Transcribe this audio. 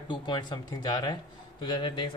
2 point something जा रहा है। तो जैसे देख